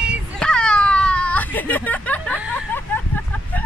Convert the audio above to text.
Yeah!